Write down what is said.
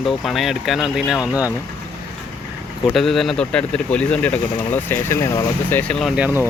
എന്തോ പണയം എടുക്കാനോ എന്തിനാ വന്നതാണ്. കൂട്ടത്തിൽ തന്നെ തൊട്ടടുത്തൊരു പോലീസ് വണ്ടി കിടക്കുന്നുണ്ട്. നമ്മൾ സ്റ്റേഷനിലാണ്, വളർച്ച സ്റ്റേഷനിലെ വണ്ടിയാണെന്ന് തോന്നുന്നു.